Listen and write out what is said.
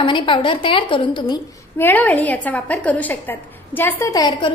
Powder तयार करून तुम्ही वेळोवेळी याचा वापर करू शकतात. जास्त तयार करून.